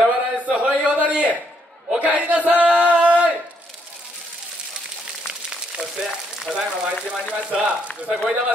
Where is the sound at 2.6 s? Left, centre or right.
Right.